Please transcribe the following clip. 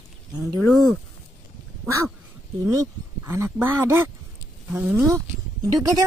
Yang dulu. Wow, ini anak badak. Yang ini induknya.